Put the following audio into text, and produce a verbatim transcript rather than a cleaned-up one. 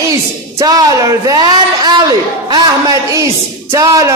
Is taller than Ali. Ahmed is taller.